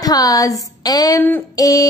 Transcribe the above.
Mathas, M-A.